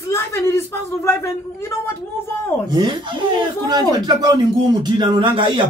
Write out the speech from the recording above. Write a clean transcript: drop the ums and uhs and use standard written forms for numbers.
Life and it is part of life and you know what, move on. Eh? Move on. Kuna wengine tena kwao ni ngumu tena, anaonanga hii.